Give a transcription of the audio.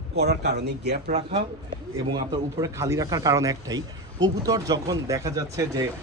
করার কারণে গ্যাপ রাখা এবং আপনার উপরে খালি রাখার কারণ একটাই, কবুতর যখন দেখা যাচ্ছে যে